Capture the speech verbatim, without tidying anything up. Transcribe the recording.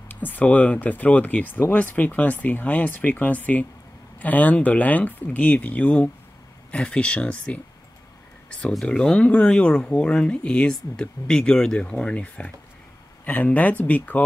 So the throat gives lowest frequency, highest frequency, and the length give you efficiency. So the longer your horn is, the bigger the horn effect. And that's because